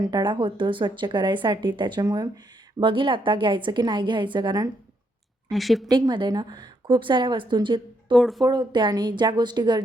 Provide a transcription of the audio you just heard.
कंटाळा होतो स्वच्छ करायसाठी. त्याच्यामुळे बघील आता घ्यायचं की नाही घ्यायचं, कारण शिफ्टिंगमध्ये ना खूप साऱ्या वस्तूंची तोडफोड होते आणि ज्या गोष्टी.